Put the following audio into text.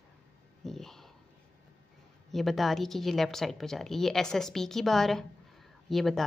ये बता रही है कि ये लेफ़्ट साइड पे जा रही है। ये SSP की बार है, ये बता।